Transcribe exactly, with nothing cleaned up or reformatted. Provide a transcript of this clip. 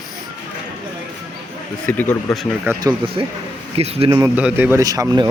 City কর্পোরেশনের কাজ চলতেছে, কিছুদিনের মধ্যে হয়তো এবারে সামনে।